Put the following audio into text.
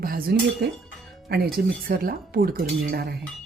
भाजून घेते आणि याची मिक्सरला पूड करून घेणार आहे.